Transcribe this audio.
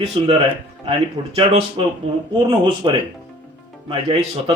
सुंदर आहे आणि पुढच्या डोस पूर्ण होसपर्यंत माझी आई स्वतः.